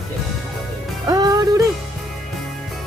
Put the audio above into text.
เออ ดูดิ